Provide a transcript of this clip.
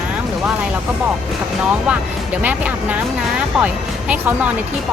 ำหรือว่าอะไรเราก็บอกกับน้องว่าเดี๋ยวแม่ไปอาบน้ำนะ ปล่อยให้เขานอนในที่ปลอด